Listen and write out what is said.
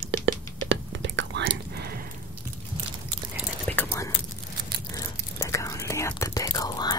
The bigger one. Look only at the bigger one. Look only at the bigger one.